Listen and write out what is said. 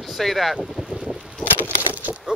To say that. Oh.